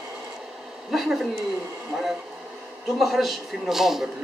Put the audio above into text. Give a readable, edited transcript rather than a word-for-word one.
نحن في معناها دوب ما خرج في نوفمبر.